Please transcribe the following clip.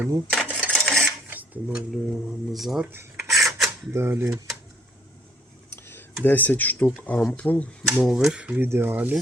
Встановлюємо назад. Далі 10 штук ампул нових в ідеалі.